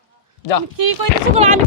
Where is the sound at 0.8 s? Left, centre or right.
Right.